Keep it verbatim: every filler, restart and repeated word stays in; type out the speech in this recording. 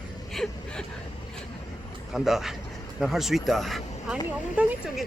간다. 난 할 수 있다. 아니, 엉덩이 쪽에.